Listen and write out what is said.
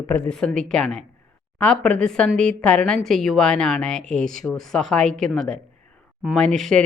പ്രതിസന്ധിക്കാണ്. ആ പ്രതിസന്ധി തരണം ചെയ്യുവാനാണ് യേശു സഹായിക്കുന്നത്. മനുഷ്യർ.